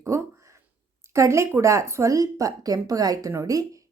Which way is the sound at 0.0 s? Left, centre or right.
Right.